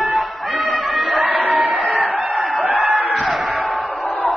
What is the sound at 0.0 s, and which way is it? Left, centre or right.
Music, centre.